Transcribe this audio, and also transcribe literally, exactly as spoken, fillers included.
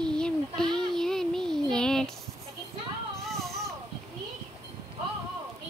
Every day and me. Sa gitna? Oo, oo, oo. Picnic? Oo, oo.